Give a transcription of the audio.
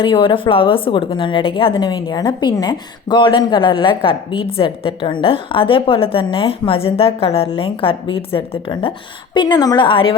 ഓരോ ഫ്ലവേഴ്സ് കൊടുക്കുന്നുണ്ട് ഇടയ്ക്ക്, അതിന് വേണ്ടിയാണ്. പിന്നെ ഗോൾഡൻ കളറിലെ കട്ട് ബീഡ്സ് എടുത്തിട്ടുണ്ട്. അതേപോലെ തന്നെ മജന്ത കളറിലെയും കട്ട് ബീഡ്സ് എടുത്തിട്ടുണ്ട്. പിന്നെ നമ്മൾ ആര്യ